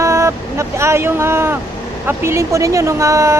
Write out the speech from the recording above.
Yung feeling po ninyo nung